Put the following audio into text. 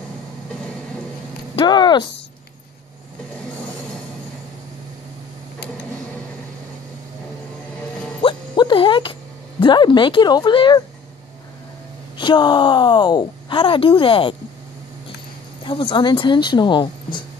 Yes! What the heck? Did I make it over there? Yo! How'd I do that? That was unintentional.